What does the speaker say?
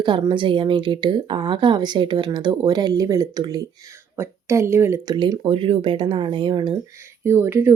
കർമ്മം ചെയ്യാൻ വേണ്ടിയിട്ട് ആകെ ആവശ്യമായിട്ട് വരുന്നത് ഒരല്ലി വെളുത്തുള്ളി, ഒറ്റ അല്ലി വെളുത്തുള്ളിയും 1 രൂപയുടെ നാണയവുമാണ്. ഈ 1